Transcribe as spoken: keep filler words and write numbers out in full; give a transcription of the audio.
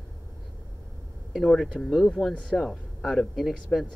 In order to move oneself out of inexpensive.